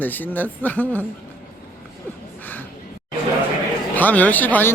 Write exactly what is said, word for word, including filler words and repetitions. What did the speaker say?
신났어. 밤 열 시 반이.